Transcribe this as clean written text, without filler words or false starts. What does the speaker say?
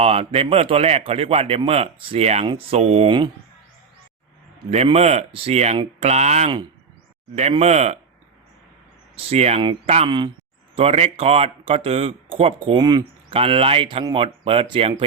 Dimmer ตัวแรกเขาเรียกว่า dimmer เสียงสูง dimmer เสียงกลาง dimmer เสียงต่ำตัว record ก็คือควบคุมการไลฟ์ทั้งหมดเปิดเสียงเพลง